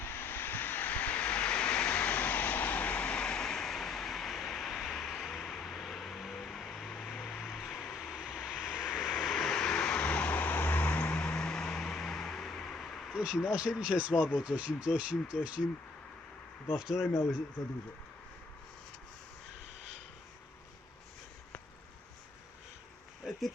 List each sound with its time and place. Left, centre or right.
0.0 s vehicle: left; by 9.1 s centre
9.2 s vehicle: centre
13.1 s speech: centre
15.6 s speech: centre
16.7 s speech: centre